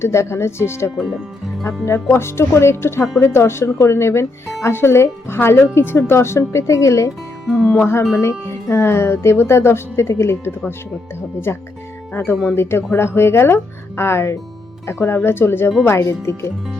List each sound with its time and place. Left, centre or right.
0.0 s speech: left
0.9 s speech: centre
1.6 s speech: left
7.4 s speech: centre
7.8 s speech: left